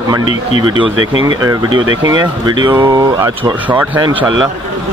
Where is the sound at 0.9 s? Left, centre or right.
Right.